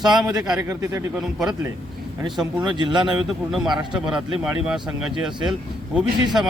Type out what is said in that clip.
उत्साहामध्ये कार्यकर्ते त्या ठिकाणून परतले आणि संपूर्ण जिल्हा नव्हे तर पूर्ण महाराष्ट्रभरातले माळी महासंघाचे असेल, ओबीसी समाज.